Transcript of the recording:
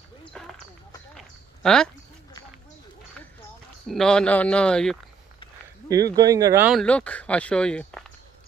Huh? No, no, no. You're going around. Look, I'll show you.